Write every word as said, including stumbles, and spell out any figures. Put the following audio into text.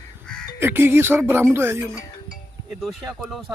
ایہہ کی کی سر برآمد ہویا جی اوہناں؟ ایہہ دوشیاں کولوں۔